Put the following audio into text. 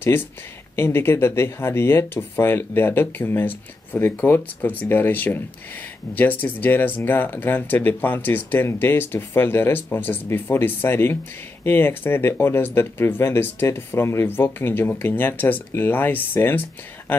Indicate that they had yet to file their documents for the court's consideration. Justice Jairus Ngaah granted the parties 10 days to file their responses before deciding. He extended the orders that prevent the state from revoking Jomo Kenyatta's license.